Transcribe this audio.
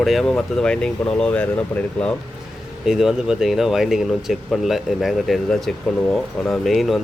உடையாமல் மற்றது வைண்டிங் பண்ணாலும் வேறு என்ன பண்ணியிருக்கலாம். இது வந்து பார்த்திங்கன்னா வைண்டிங் இன்னும் செக் பண்ணல, மேக்னெட் எடுத்து தான் செக் பண்ணுவோம். ஆனால் மெயின் வந்து.